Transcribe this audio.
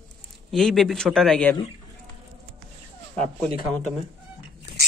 यही बेबी छोटा रह गया अभी, आपको दिखाऊं तो मैं।